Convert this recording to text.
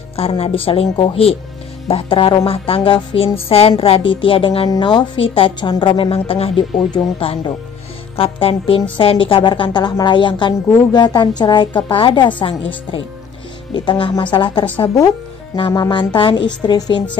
Karena diselingkuhi. Bahtera rumah tangga Vincent Raditya dengan Novita Condro memang tengah di ujung tanduk. Kapten Vincent dikabarkan telah melayangkan gugatan cerai kepada sang istri. Di tengah masalah tersebut, nama mantan istri Vincent